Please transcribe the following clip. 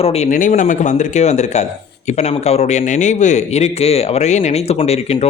அவருடைய நினைவு நமக்கு வந்திருக்கவே வந்திருக்காது. இப்போ நமக்கு அவருடைய நினைவு இருக்குது, அவரையே நினைத்து கொண்டிருக்கின்றோம்.